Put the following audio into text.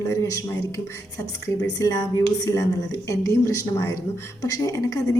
ഒരു വിഷമമായിരിക്കും സബ്സ്ക്രൈബേഴ്സ് ഇല്ല, വ്യൂസ് ഇല്ല എന്നുള്ളത്. എന്റെയും പ്രശ്നമായിരുന്നു. പക്ഷേ എനിക്കതിനെ